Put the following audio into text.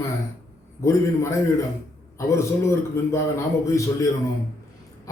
குருவின் மனைவியிடம் அவர் சொல்வதற்கு முன்பாக நாம் போய் சொல்லிடணும்.